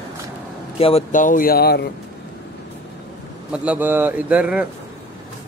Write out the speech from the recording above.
क्या बताऊँ यार, मतलब इधर।